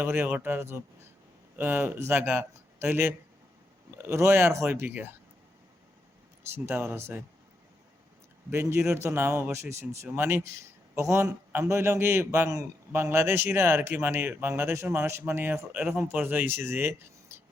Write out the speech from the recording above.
করে ওটার জায়গা, তাইলে রয় আর কয় বিঘা চিন্তা করা যায়। বেনজিরের তো নাম অবশ্যই শুনছো। মানে তখন আমরা হইলাম কি বাংলাদেশিরা আর কি, মানে বাংলাদেশের মানুষ মানে এরকম পর্যায়ে হইছে যে।